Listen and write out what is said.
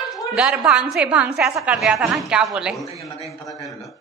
घर भांग से भांग से ऐसा कर दिया था ना, क्या बोले। पता क्या।